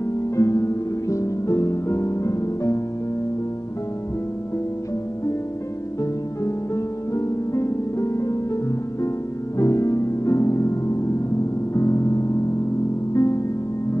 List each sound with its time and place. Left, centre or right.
0.4 s music: left
6.4 s music: left
9.6 s music: left